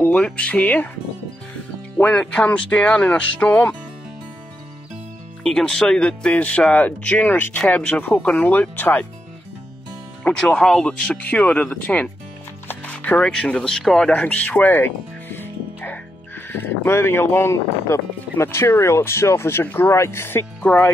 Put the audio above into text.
Loops here. When it comes down in a storm, you can see that there's generous tabs of hook and loop tape, which will hold it secure to the tent. Correction, to the Skydome swag. Moving along, the material itself is a great thick grey